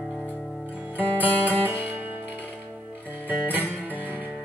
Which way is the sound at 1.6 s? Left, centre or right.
Right.